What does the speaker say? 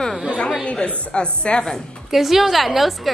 Because I'm going to need a 7. Because you don't got no skirt.